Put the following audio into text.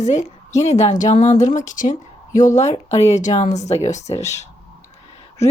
Yeniden canlandırmak için yollar arayacağınızı da gösterir.